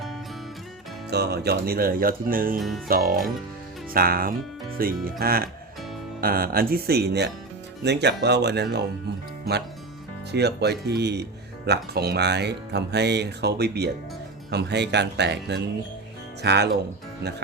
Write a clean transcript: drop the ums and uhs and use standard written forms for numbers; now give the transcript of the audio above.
ก็ยอดนี้เลยยอดที่ 1 2 3 4 5อันที่ 4 เนี่ย เนื่องจากว่าวันนั้นเรา มัด เชือกไว้ที่หลักของไม้ทำให้เขาไปเบียดทำให้การแตกนั้น ช้าลงนะค